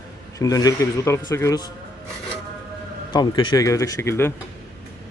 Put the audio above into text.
Şimdi öncelikle biz bu tarafı söküyoruz. Tam köşeye gelecek şekilde.